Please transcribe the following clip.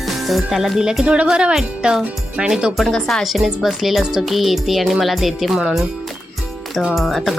तर त्याला दिलं की थोडं बरं वाटतं आणि तो पण कसा आशेनेच बसलेला असतो की येते आणि मला देते म्हणून. तर आता.